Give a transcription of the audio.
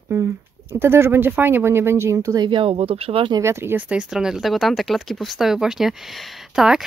I wtedy już będzie fajnie, bo nie będzie im tutaj wiało, bo to przeważnie wiatr idzie z tej strony, dlatego tamte klatki powstały właśnie tak.